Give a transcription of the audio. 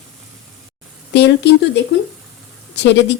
তেল কিন্তু দেখুন ছেড়ে দিচ্ছে।